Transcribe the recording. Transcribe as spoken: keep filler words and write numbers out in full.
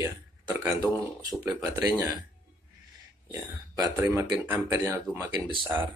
Ya, tergantung suplai baterainya. Ya, baterai makin ampernya itu makin besar.